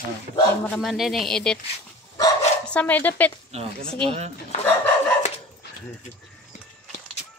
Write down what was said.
Ay mura man din yung edit. Sa may dapit. Sige.